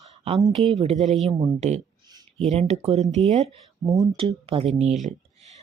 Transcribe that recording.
அங்கே விடுதலையும் உண்டு. 2 கொரிந்தியர் 3:17.